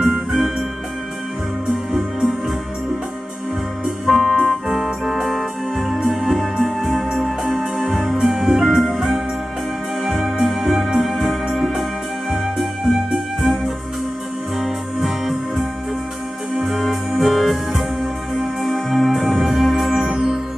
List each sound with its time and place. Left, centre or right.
0.3 s music: centre
4.0 s organ: centre
5.9 s music: centre
11.4 s organ: centre
12.3 s music: centre
14.6 s music: centre